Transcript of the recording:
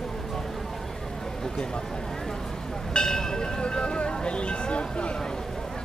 不可以吗？ Bellissimo.